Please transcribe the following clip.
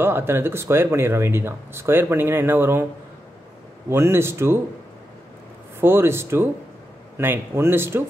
அத்தனை இதுக்கு ஸ்கொயர் பண்ணிட வேண்டியதான். ஸ்கொயர் பண்ணிங்கன்னா என்ன வரும்? 1:4:9, 1 is to.